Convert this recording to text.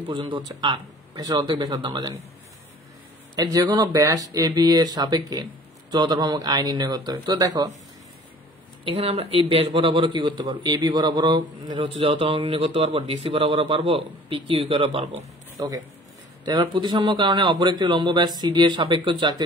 পর্যন্ত হচ্ছে আর, ব্যাসের অর্ধেক ব্যাসার্ধ আমরা জানি। এর যে কোনো ব্যাস এবি এর সাপেক্ষে জড়তার ভ্রামক আই নির্ণয় করতে হবে। তো দেখো এখানে আমরা এই ব্যাস বরাবর কি করতে পারবো, এবি বরাবর হচ্ছে জড়তা ভ্রামক নির্ণয় করতে পারবো, ডিসি বরাবর পারবো, PQ করে পারবো। ওকে, তো এবার প্রতিসাম্য কারণে অপর একটি লম্ব ব্যাস সিডি এর সাপেক্ষে চাকতি।